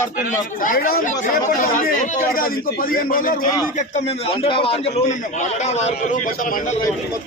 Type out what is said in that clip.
Madam, రేపటి ఇక్కడ కాదు, ఇంకో 15 రోజుల్లో రోడ్డు మీదకి ఎక్కుతాం మేము. 100% చెప్తున్నాం మేము. మొత్తం మండల రైతులు.